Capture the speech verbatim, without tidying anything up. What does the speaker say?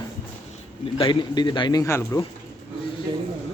Dining ఇది dining hall bro.